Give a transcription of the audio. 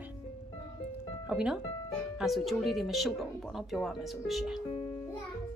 ဟုတ်ပြီနော်။အဲဆိုကြိုးလေးတွေမရှုပ်တော့ဘူးပေါ့နော်ပြောရမယ်ဆိုလို့ရှိရင်။